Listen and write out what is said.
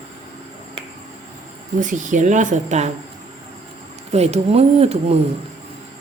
หนูสิเขียนลาวสตาร์ไว้ทุกมื้อทุกมื้อ